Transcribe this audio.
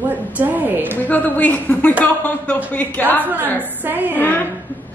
What day? We go home the week after. That's what I'm saying.